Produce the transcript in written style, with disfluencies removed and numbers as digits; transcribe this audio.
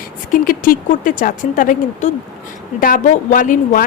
স্কিনকে ঠিক করতে চাচ্ছেন, তারা কিন্তু ডাবো all in one.